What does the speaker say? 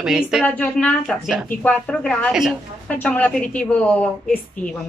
Vista la giornata, 24 gradi, facciamo l'aperitivo estivo.